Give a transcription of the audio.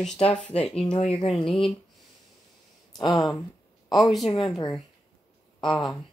Stuff that you know you're going to need. Always remember,